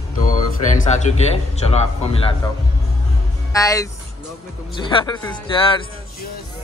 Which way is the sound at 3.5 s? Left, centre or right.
Centre.